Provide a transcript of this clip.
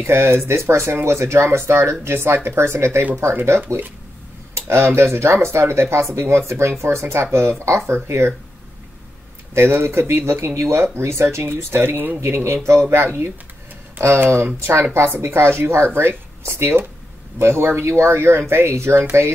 Because this person was a drama starter, just like the person that they were partnered up with. There's a drama starter that possibly wants to bring forth some type of offer here. They literally could be looking you up, researching you, studying, getting info about you, trying to possibly cause you heartbreak still. But whoever you are, you're in phase. You're in phase.